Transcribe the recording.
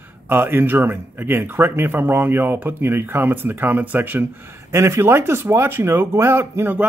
In German. Again, correct me if I'm wrong, y'all. Put, you know, your comments in the comment section. And if you like this watch, you know, go out.